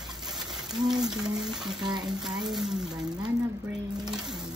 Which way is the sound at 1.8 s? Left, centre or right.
Centre.